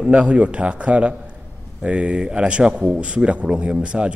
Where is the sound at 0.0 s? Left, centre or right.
Right.